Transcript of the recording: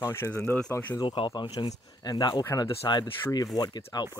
Functions, and those functions will call functions, and that will kind of decide the tree of what gets output.